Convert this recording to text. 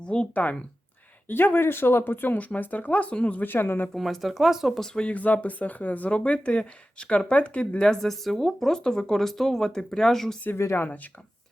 Wooltime. І я вирішила по цьому ж майстер-класу, ну, звичайно, не по майстер-класу, а по своїх записах, зробити шкарпетки для ЗСУ, просто використовувати пряжу "Сєвєряночка".